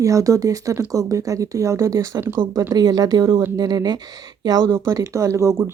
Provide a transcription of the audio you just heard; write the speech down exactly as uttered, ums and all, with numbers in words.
ಯಾವುದೋ ದೇವಸ್ಥಾನಕ್ಕೆ ಹೋಗಬೇಕಾಗಿತ್ತು, ಯಾವುದೋ ದೇವಸ್ಥಾನಕ್ಕೆ ಹೋಗಿ ಬಂದರೆ ಎಲ್ಲ ದೇವರು ಒಂದೇನೆ. ಯಾವ್ದು ಓಪನ್ ಇತ್ತು ಅಲ್ಲಿಗೆ ಹೋಗ್ಬಿಟ್ಟು.